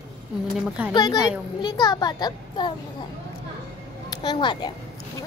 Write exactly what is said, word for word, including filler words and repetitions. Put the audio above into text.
उन्होंने मखाने नहीं कोई कोई खाए होंगे। नहीं खा पाता, पर हम खाते हैं।